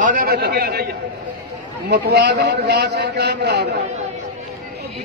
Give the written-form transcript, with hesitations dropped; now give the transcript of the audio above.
आ जा बेटा। मुतवाज़न ग़िज़ा से क्या मुराद है?